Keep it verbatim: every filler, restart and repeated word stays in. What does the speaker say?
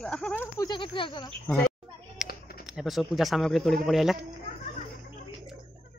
ପୂଜା କରୁଛି। ଏବେ ସବୁ ପୂଜା ସାମଗ୍ରୀ ତୋଳିକି ପଳେଇ ଆଇଲେ।